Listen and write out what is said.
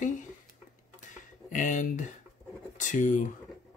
And 2.